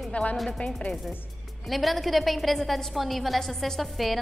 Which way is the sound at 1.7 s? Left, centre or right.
Centre.